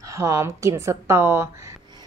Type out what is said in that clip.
หอมกลิ่นสตอ